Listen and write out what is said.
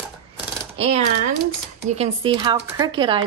And you can see how crooked I